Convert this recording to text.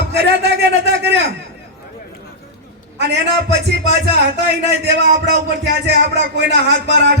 કર્યા હતા કે નતા કર્યા? અને એના પછી પાછા હતા એના દેવા આપણા ઉપર થયા છે. આપણા કોઈના હાથ બાર 8.